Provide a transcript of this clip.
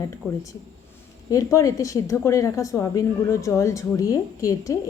Add করেছি। এরপর এতে সিদ্ধ করে রাখা সোয়াবিনগুলো জল ঝরিয়ে কেটে।